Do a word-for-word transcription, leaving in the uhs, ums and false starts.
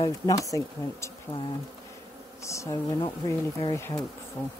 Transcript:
Nothing went to plan, so we're not really very hopeful.